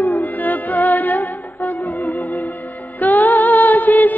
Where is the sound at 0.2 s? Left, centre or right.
Left.